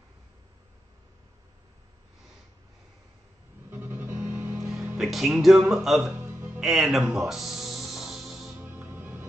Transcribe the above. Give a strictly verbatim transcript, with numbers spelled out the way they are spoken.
The Kingdom of Animus.